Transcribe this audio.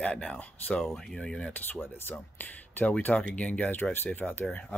That now. So, you know, you don't have to sweat it. So till we talk again, guys, drive safe out there. I